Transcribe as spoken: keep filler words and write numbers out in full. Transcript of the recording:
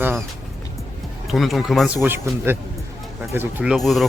돈은 좀 그만 쓰고 싶은데 계속 둘러보도록.